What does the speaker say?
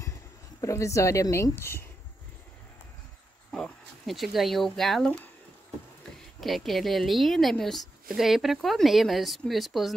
Provisoriamente. Ó, a gente ganhou o galo, que é aquele ali, né? Eu ganhei pra comer, mas meu esposo